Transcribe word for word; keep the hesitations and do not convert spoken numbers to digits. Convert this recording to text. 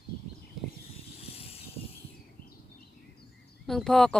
เมืองพ่อก็